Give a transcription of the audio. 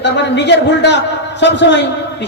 তার মানে নিজের ভুলটা সবসময়।